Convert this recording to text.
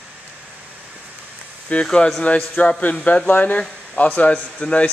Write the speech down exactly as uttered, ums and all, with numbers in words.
Vehicle has a nice drop-in bed liner. Also has the nice